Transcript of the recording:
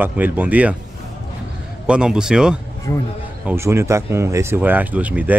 Falar com ele, bom dia. Qual é o nome do senhor? Júnior. O Júnior tá com esse Voyage 2010.